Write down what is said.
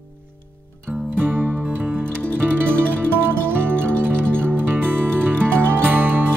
(no speech)